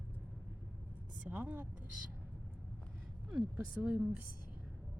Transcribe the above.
Ця теж. Вони по-своєму всі.